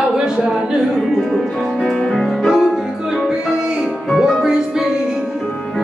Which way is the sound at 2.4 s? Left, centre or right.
Centre.